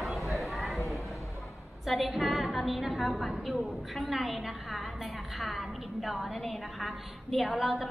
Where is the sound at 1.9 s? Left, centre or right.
Centre.